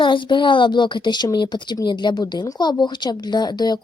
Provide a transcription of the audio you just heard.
Збирала блоки, те, що мені потрібні для будинку, або хоча б до.